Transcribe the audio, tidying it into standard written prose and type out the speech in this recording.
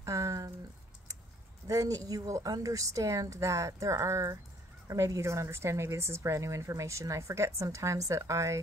Then you will understand that there are, or maybe you don't understand, maybe this is brand new information. I forget sometimes that I